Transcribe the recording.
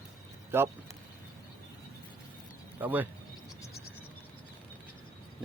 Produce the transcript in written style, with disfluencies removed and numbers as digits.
จบ จบเว้ย